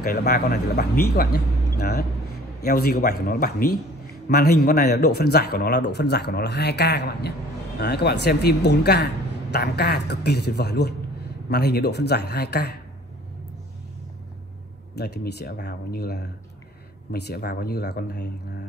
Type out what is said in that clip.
Cái là ba con này thì là bản Mỹ các bạn nhé. Đấy, LG G7 của nó là bản Mỹ. Màn hình con này là độ phân giải của nó là 2K các bạn nhé. Đấy, các bạn xem phim 4K, 8K cực kỳ là tuyệt vời luôn. Màn hình là độ phân giải 2K. Đây thì mình sẽ vào như là con này là.